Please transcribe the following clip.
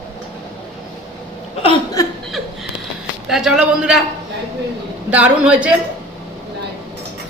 তা চলো বন্ধুরা, দারুণ হয়েছে।